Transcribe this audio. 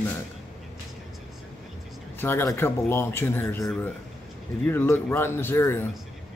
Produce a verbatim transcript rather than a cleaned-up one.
That. So I got a couple long chin hairs there, but if you were to look right in this area,